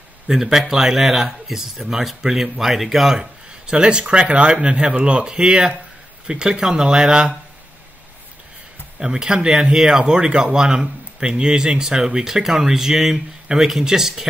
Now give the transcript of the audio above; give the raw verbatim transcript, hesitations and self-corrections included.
Then the Baclay ladder is the most brilliant way to go. So let's crack it open and have a look here. If we click on the ladder and we come down here, I've already got one I've been using, so we click on resume and we can just